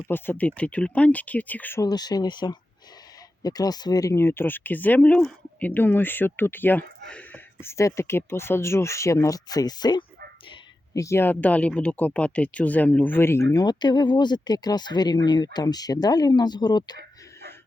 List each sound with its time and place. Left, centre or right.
0.0 s speech: left
1.8 s speech: left
3.4 s speech: left
4.1 s speech: left
7.1 s whispering: centre
7.6 s speech: left
10.9 s speech: left
11.2 s speech: left
13.5 s speech: left